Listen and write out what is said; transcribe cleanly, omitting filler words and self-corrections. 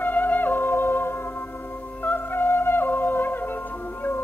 (no speech)